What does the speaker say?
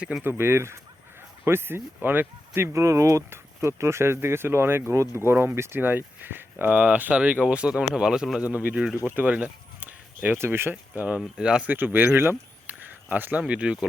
কিন্তু বের হয়েছি, অনেক তীব্র রোদ, চৈত্র শেষ দিকে ছিল, অনেক রোদ, গরম, বৃষ্টি নাই, শারীরিক অবস্থা তেমন একটা ভালো ছিল না, জন্য ভিডিও করতে পারি না। এই হচ্ছে বিষয়। কারণ আজকে একটু বের হইলাম, আসলাম, ভিডিও করলাম।